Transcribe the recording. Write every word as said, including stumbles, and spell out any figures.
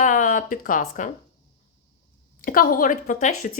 Підказка, яка говорить про те, що ці